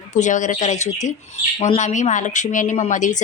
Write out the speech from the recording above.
पूजा वगैरे करायची होती, म्हणून आम्ही महालक्ष्मी आणि मम्मादेवीचं.